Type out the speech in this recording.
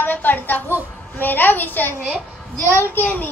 में पढ़ता हूँ। मेरा विषय है जल के।